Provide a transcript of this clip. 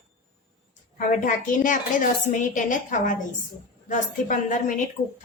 હવે ઢાંકીને આપણે 10 મિનિટ એને થવા દઈશું. 10થી 15 મિનિટ કૂક.